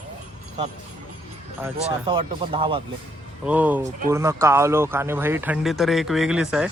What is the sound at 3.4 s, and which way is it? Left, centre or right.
Speech, centre.